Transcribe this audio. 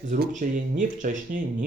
Zróbcie je nie wcześniej.